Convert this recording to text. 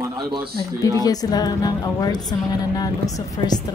Nagbibigay sila ng award sa mga nanalo sa first.